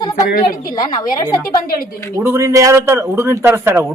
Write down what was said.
ಬಂದ್ ಹೇಳಿದ್ದಿಲ್ಲ ನಾವು, ಎರಡ್ ಸತಿ ಬಂದ್ ಹೇಳಿದ್ವಿ ನಿಮಗೆ. ಹುಡುಗರಿಂದ ಯಾರು ಹುಡುಗರಿಂದ ತರಿಸ್ತಾರ.